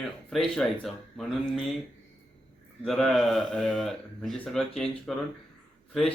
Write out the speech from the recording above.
Fresh व्हायचं, म्हणून मी जरा म्हणजे सगळं चेंज करून फ्रेश.